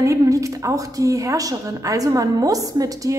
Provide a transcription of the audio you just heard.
Daneben liegt auch die Herrscherin. Also man muss mit dir